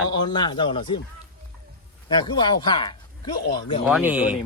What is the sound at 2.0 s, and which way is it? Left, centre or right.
Speech, centre.